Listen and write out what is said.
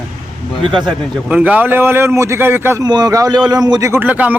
विकास आहे त्यांच्याकडून. पण गाव लेवलवर मोदी काय विकास, गाव लेवलवर मोदी कुठलं काम?